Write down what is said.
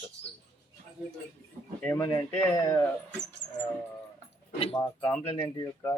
ఏమని అంటే మా కాంప్లైంట్ యొక్క.